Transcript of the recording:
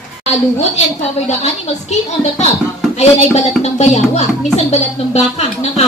Wood and cover the animal skin on the top. Ayan ay balat ng bayawak, minsan balat ng baka, ng